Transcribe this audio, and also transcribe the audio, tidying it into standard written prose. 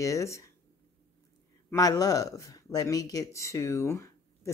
Is my love. Let me get to the